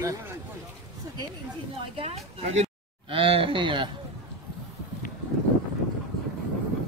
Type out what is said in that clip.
十幾年前來㗎。哎呀！